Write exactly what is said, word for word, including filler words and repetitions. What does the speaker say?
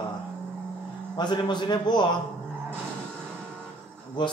Mas a limusine é boa, ó.